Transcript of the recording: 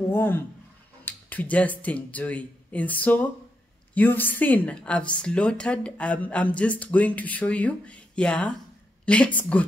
Warm to just enjoy. And so you've seen I've slaughtered. I'm just going to show you. Yeah, let's go.